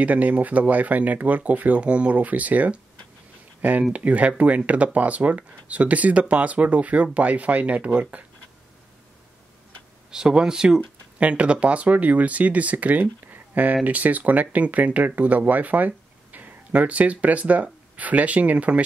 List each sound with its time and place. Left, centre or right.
0.0 s speech: right
3.9 s speech: right
10.1 s speech: centre
11.1 s speech: right